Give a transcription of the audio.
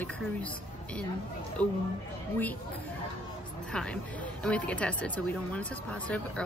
The cruise in a week time, and we have to get tested, so we don't want to test positive or